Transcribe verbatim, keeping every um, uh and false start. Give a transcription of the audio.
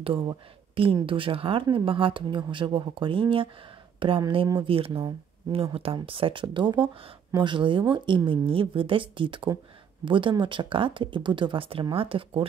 Чудово. Пінь дуже гарний, багато в нього живого коріння, прям неймовірно. В нього там все чудово, можливо, і мені видасть дітку. Будемо чекати і буду вас тримати в курсі.